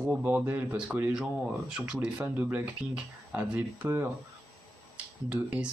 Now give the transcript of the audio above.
Gros bordel parce que les gens, surtout les fans de Blackpink, avaient peur de.